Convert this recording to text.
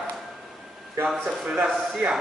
Jam 11 siang.